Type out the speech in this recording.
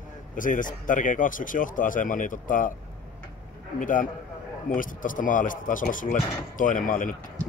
Ja siitä tärkeä 2-1 johtoasema, niin mitä muistat tuosta maalista? Taisi olla sulle toinen maali nyt.